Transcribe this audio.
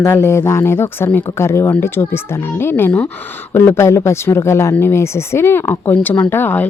లేదా అనేది ఒకసారి మీకు కర్రీ వండి చూపిస్తానండి. నేను ఉల్లిపాయలు, పచ్చిమిరపకాయలు అన్నీ వేసేసి కొంచెం అంటే ఆయిల్.